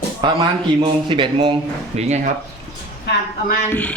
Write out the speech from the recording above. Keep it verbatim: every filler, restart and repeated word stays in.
ประมาณกี่โมงสิบเอ็ดโมงหรือไงครับ ค่ะประมาณ